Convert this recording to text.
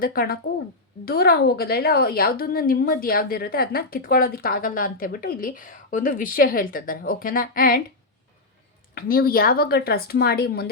ಕಾರಣಕ್ಕೂ ದೂರ ಹೋಗಲ್ಲ, ಇಲ್ಲ ಯಾವುದನ್ನು ನಿಮ್ಮದು ಯಾವ್ದಿರುತ್ತೆ ಅದನ್ನ ಕಿತ್ಕೊಳ್ಳೋದಕ್ಕಾಗಲ್ಲ ಅಂತೇಳ್ಬಿಟ್ಟು ಇಲ್ಲಿ ಒಂದು ವಿಷಯ ಹೇಳ್ತಾ ಇದ್ದಾರೆ, ಓಕೆನಾ? ಆ್ಯಂಡ್ ನೀವು ಯಾವಾಗ ಟ್ರಸ್ಟ್ ಮಾಡಿ ಮುಂದೆ.